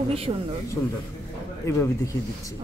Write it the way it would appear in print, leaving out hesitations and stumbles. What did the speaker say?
খুবই সুন্দর। সুন্দর, এইভাবে দেখিয়ে দিচ্ছি।